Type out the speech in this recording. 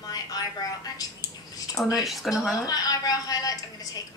My eyebrow, actually, no. Oh no, she's gonna highlight. My eyebrow highlight, I'm gonna take